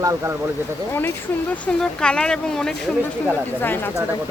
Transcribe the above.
লাল colour বলে যেটাকে। অনেক সুন্দর সুন্দর কালার এবং অনেক সুন্দর সুন্দর ডিজাইন আছে। দেখেন।